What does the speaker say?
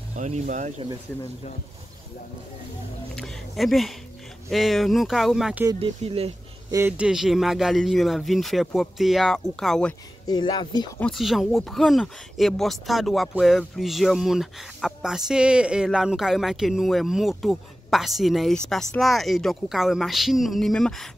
An imaj, enben se menm jan la nou. Eben, nou ka remake depi lè DG Magalie li menm ap vin fè pwòpte a, ou ka wè e lavi on ti jan reprann e bò stad w ap wè plizyè moun ap pase, e la nou ka remake nou wè moto pase nan espas la, e donk ou ka wè machin li menm.